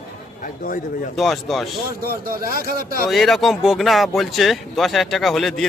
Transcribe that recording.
10 দেবে। 10 10। 10 10 10, 1000 টাকা। তো এরকম বগনা বলছে 10,000 টাকা হলে দিয়ে।